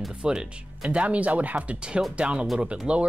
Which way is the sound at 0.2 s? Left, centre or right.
Centre.